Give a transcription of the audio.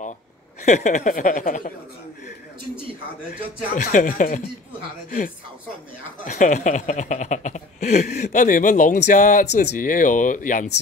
经济好的就加蛋，经济不好的就炒蒜苗。那你们农家自己也有养鸡。